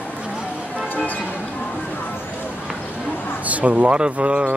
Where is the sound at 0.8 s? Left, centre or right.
Left.